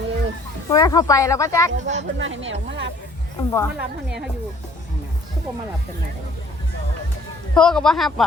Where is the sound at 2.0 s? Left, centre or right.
Right.